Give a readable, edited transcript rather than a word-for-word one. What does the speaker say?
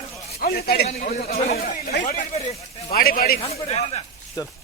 Body body.